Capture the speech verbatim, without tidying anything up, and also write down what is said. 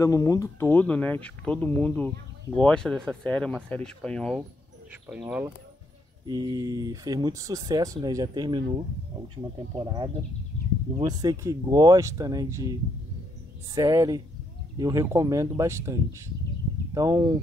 No mundo todo, né? Tipo, todo mundo gosta dessa série, é uma série espanhol, espanhola. E fez muito sucesso, né? Já terminou a última temporada. E você que gosta, né, de série, eu recomendo bastante. Então,